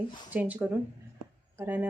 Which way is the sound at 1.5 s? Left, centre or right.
Centre.